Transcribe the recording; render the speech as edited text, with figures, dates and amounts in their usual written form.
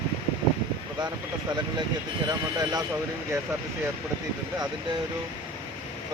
പ്രധാനപ്പെട്ട സ്ഥലങ്ങളിലേക്ക് എത്തിച്ചേരാൻ വേണ്ട എല്ലാ സൗകര്യങ്ങളും KSRTC ഏർപ്പെടുത്തിയിട്ടുണ്ട്. അതിന്റെ ഒരു